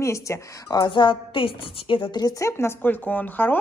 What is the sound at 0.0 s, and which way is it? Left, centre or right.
Speech, left.